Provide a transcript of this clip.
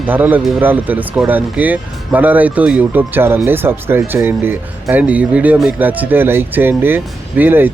ధరల వివరాలు తెలుసుకోవడానికి మన రైతు యూట్యూబ్ ఛానల్ని సబ్స్క్రైబ్ చేయండి. అండ్ ఈ వీడియో మీకు నచ్చితే లైక్ చేయండి, వీలైతే.